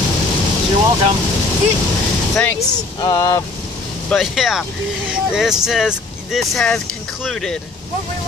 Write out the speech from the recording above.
You're welcome. Thanks. But yeah, this has concluded.